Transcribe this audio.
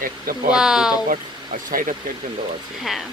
একটা পার্ট, দুটো পার্ট, আর সাইডে can can দেওয়া আছে। হ্যাঁ।